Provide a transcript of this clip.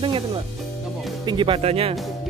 Ngeten, Pak. Tinggi badannya.